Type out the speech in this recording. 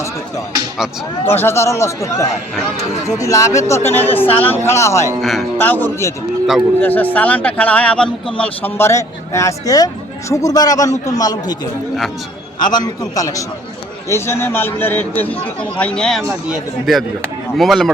Loss করতে হয়। 10,000ও loss করতে হয়। যদি লাভের দরকার নেই, যে চালান খাড়া হয়, তাও গরু দিয়ে দেবো। তাও গরু। যে চালানটা খাড়া হয়, আবার নতুন মাল সোমবারে, আজকে শুক্রবার আবার নতুন মাল উঠাইতে হবে। আবার নতুন কালেকশন। এই জন্য মালগুলো রেট বেশি, যদি কোনো ভাই নেয় আমরা দিয়ে দেবো। দিয়ে দিবে। Mobile number.